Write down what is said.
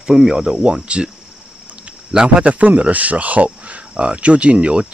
分苗的旺季。兰花在分苗的时候，究竟留